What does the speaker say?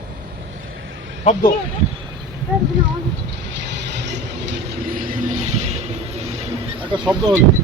শব্দ, একটা শব্দ হলো।